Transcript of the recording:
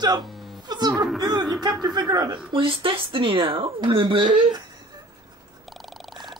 Jump! For some reason, you kept your finger on it. Was this Destiny now?